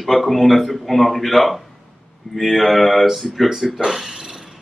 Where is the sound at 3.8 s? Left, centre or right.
Centre.